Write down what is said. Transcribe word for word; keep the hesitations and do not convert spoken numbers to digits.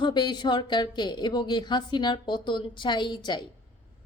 হবে এই সরকারকে এবং এই হাসিনার পতন চাই চাই।